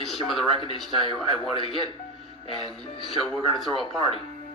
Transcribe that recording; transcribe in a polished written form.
Some of the recognition I wanted to get. And so we're going to throw a party.